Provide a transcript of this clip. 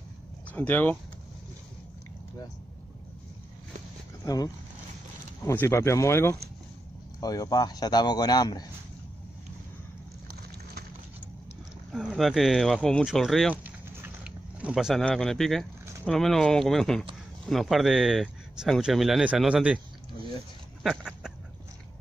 Santiago. Gracias. Acá estamos. Vamos a ver si papeamos algo. Obvio, pa, ya estamos con hambre. La verdad que bajó mucho el río. No pasa nada con el pique. Por lo menos vamos a comer unos par de sándwiches de milanesa, ¿no, Santi? Olvídate.